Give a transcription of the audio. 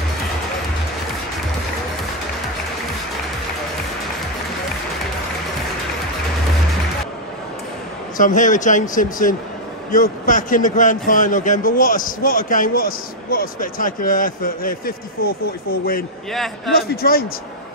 So I'm here with James Simpson. You're back in the grand final again, but what a game, what a spectacular effort here. 54-44 win. Yeah. You must be drained.